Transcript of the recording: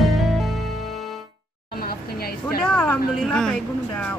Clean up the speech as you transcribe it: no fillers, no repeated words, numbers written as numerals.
Maaf ke Nyai. Udah, alhamdulillah Kak Igun udah.